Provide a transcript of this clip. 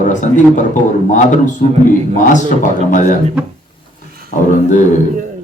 அவரை சந்திக்க போகிறப்ப ஒரு மாபெரும் சூப்பி மாஸ்டரை பார்க்குற மாதிரி தான் இருக்கும். அவர் வந்து.